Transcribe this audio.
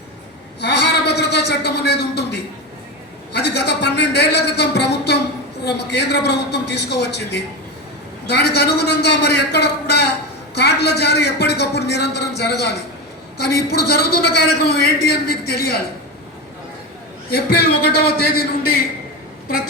ఆహార భద్రతా చట్టం అనేది ఉంటుంది. అది గత 12 ఏళ్ల క్రితం కేంద్ర ప్రభుత్వం తీసుకువచ్చింది. దానికి అనుగుణంగా మరి ఎక్కడ కూడా కార్డుల జారీ ఎప్పటికప్పుడు నిరంతరం జరగాలి. కానీ ఇప్పుడు జరుగుతున్న కార్యక్రమం ఏంటి అని మీకు తెలియాలి. ఏప్రిల్ 1వ తేదీ నుండి ప్రతి